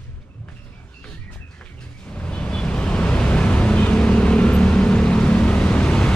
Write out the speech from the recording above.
(no speech)